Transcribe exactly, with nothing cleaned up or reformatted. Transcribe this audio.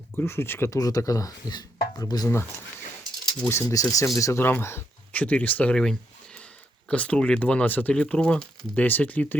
Крюшечка теж така десь приблизно на вісімдесят-сімдесят грам, чотириста гривень. Каструлі дванадцять літрова, десять літрів.